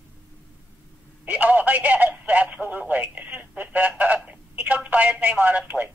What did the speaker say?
Oh, yes, absolutely. He comes by his name honestly.